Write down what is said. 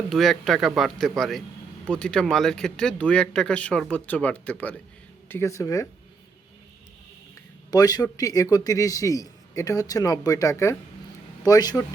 2-1 টাকা বাড়তে পারে, প্রতিটা মালের ক্ষেত্রে 2-1 টাকা সর্বোচ্চ বাড়তে পারে। ঠিক আছে ভাইয়া। 6531ই এটা হচ্ছে 90 টাকা। 65।